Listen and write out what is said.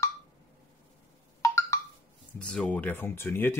So, der funktioniert.